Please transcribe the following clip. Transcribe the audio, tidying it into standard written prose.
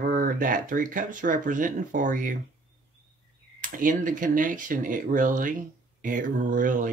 That Three Cups representing for you. In the connection, it really